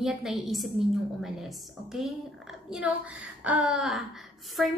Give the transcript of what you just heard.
At naiisip ninyong umalis, okay? For